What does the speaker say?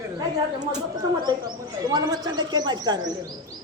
काय घ्या, मग स्वतःचं मत आहे. तुम्हाला मत सांगायचं काय माझं कारण आहे?